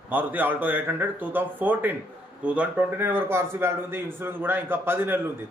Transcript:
Maruti Alto 800, 2014, 2029 వరకు RC valid ఉంది. Insurance కూడా ఇంకా 10 నెలలు ఉంది.